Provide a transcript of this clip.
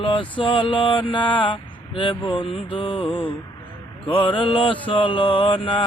চলো না রে বন্ধু, করলো চলো না।